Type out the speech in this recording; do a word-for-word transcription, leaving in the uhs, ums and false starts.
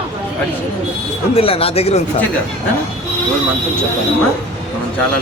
ఉందిలే, నా దగ్గర ఉంది సార్. ఇచ్చారు కదా, రోజు మంత్రం చెప్పాలమ్మా మనం చాలా.